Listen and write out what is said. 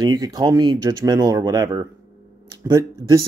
And you could call me judgmental or whatever, but this